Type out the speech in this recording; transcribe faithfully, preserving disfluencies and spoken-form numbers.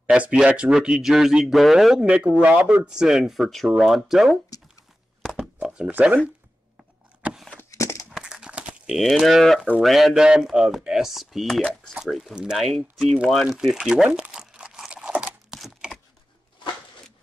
S P X rookie jersey gold, Nick Robertson for Toronto. Box number seven. Inner random of S P X break ninety-one fifty-one.